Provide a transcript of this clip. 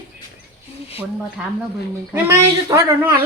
มีขนบ่ถามเราเบิ่งมึง ไม่จะถอดนอน